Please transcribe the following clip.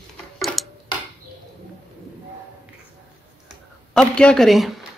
अब क्या करें?